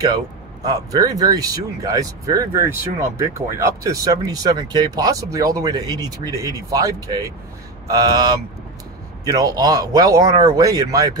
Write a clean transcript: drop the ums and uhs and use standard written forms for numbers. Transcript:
Out very, very soon, guys. Very, very soon on Bitcoin, up to 77K, possibly all the way to 83 to 85K. You know, well on our way, in my opinion.